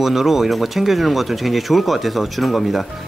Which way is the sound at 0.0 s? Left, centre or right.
Centre.